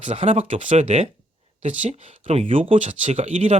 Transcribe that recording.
값은 하나밖에 없어야 돼. 됐지? 그럼 요거 자체가 1이라는.